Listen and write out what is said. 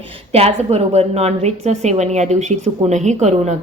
त्याचबरोबर नॉनव्हेजचं सेवन या दिवशी चुकूनही करू नका.